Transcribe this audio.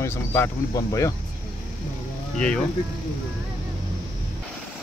समयसम्म बाटो पनि बन्द भयो। यही हो।